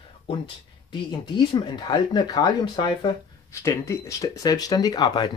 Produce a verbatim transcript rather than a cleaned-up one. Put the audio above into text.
Und die in diesem enthaltene Kaliumseife ständig, selbstständig arbeiten.